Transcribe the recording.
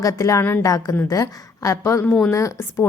പാകത്തിലാണ് ഉണ്ടാക്കുന്നത്. അപ്പോൾ 3 സ്പൂൺ.